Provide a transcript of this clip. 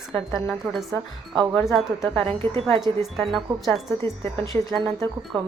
करताना थोडंसं अवघड जात होतं, कारण की ती भाजी दिसताना खूप जास्त दिसते, पण शिजल्यानंतर खूप कमी.